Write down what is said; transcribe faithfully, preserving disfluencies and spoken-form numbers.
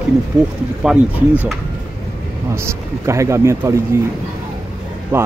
Aqui no Porto de Parintins, ó. As, o carregamento ali de